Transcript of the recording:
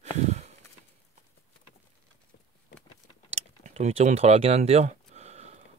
좀 이쪽은 덜하긴 한데요.